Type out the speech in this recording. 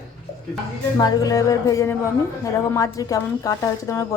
মাছগুলো এবার ভেজে নেবো আমি। দেখো মাছ কেমন কাটা হয়েছে তোমরা।